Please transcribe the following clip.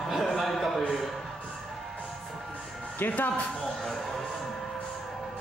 ないかという。 Get up。